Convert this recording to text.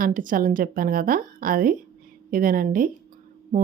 అంటించాలని చెప్పాను కదా, అది ఇదేనండి.